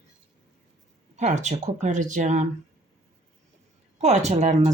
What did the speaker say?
Parça koparacağım. Poğaçalarınız.